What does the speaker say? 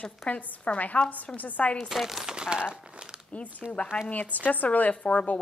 Of prints for my house from Society6. These two behind me. It's just a really affordable